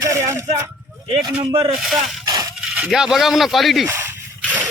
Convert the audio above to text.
यांचा एक नंबर रस्ता. घ्या, बघा म्हणा क्वालिटी.